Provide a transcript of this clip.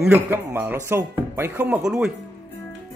Lực lắm mà nó sâu, bánh không mà có đuôi.